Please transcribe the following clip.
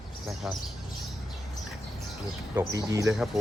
นะครับ นี่ดอกดีๆเลยครับผม